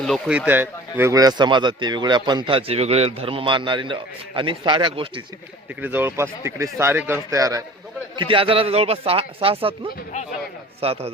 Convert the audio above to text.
लोक इथे आहेत, वेगवेगळ्या समाजाचे, वेगवेगळ्या पंथाचे, वेगवेगळे धर्म मानणारे आणि साऱ्या गोष्टीचे. तिकडे जवळपास तिकडे सारे गंज तयार आहे. किती हजाराचा? जवळपास सहा, सहा सात ना, 7,000.